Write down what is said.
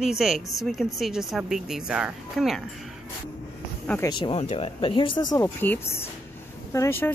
These eggs, so we can see just how big these are. Come here. Okay, she won't do it. But here's those little Peeps that I showed.